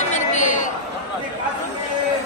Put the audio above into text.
Mike.